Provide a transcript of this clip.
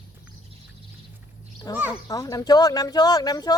เอาเอาเอานำโชคนำโชคนำโช